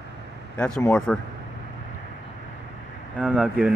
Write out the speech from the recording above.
That's a morpher. I'm not giving